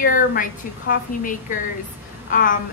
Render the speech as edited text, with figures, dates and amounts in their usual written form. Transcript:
Here, my two coffee makers.